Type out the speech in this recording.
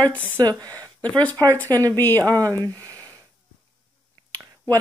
So the first part's going to be what